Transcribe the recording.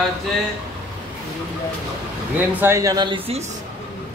হচ্ছে grain size analysis.